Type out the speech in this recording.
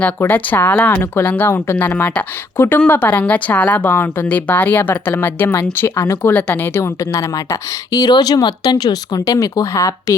కూడా చాలా అనుకూలంగా ఉంటుందన్నమాట. కుటుంబ పరంగా చాలా బాగుంటుంది. భార్యాభర్తల మధ్య మంచి అనుకూలత అనేది ఉంటుందన్నమాట. ఈరోజు మొత్తం చూసుకుంటే మీకు హ్యాపీ.